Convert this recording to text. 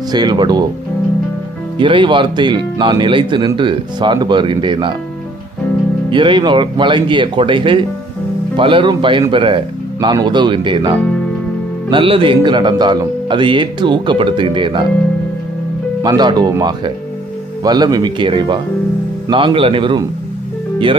செயல்படுவோம். இறை வார்த்தையில் நான் நிலைத்து நின்று சான்று பகர்கின்றேனா? இறை வழங்கிய கொடைகள் பலரும் பயன்பெற நான் உதவுகின்றேனா? நல்லது எங்கு நடந்தாலும் அதை ஏற்று ஊக்கப்படுத்துகின்றேனா? மன்றாடுவோமாக. வல்லமை மிக்க இறைவா, நாங்கள் அனைவரும் இறை